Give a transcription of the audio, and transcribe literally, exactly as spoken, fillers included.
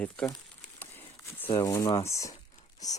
Це у нас.